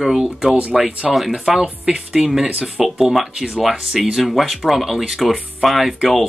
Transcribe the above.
goals late on. In the final 15 minutes of football matches last season, West Brom only scored 5 goals.